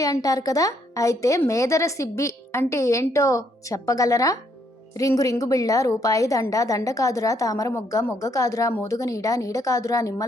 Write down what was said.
అంటారు కదా, అయితే మేదర సిబ్బి అంటే ఏంటో చెప్పగలరా? రింగు రింగు బిళ్ళ రూపాయి దండ, దండ కాదురా తామర మొగ్గ, మొగ్గ కాదురా మోదుగ నీడ, నీడ కాదురా నిమ్మ.